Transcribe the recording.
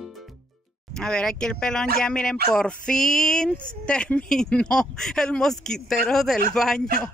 A ver, aquí el pelón ya, miren, por fin terminó el mosquitero del baño.